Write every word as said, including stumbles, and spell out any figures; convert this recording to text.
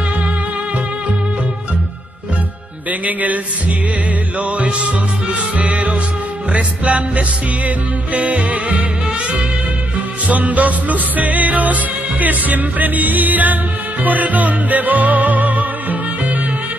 Ven en el cielo esos luceros resplandecientes. Son dos luceros que siempre miran por donde voy.